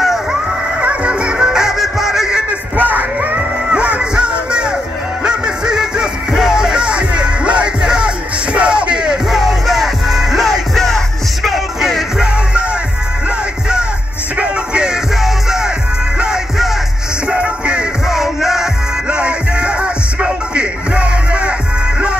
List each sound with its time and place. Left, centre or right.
0.0 s music: centre
0.7 s music: right
2.7 s music: right; by 12.0 s centre
14.3 s music: right
17.3 s music: right
18.0 s music: centre
19.0 s music: right